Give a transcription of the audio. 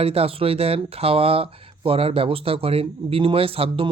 বাড়িতে আশ্রয় দেন, খাওয়া পড়ার ব্যবস্থা করেন, বিনিময়ে সাধ্য।